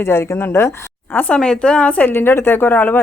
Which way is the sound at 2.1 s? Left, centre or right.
Left.